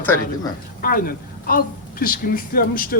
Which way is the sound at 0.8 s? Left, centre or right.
Left.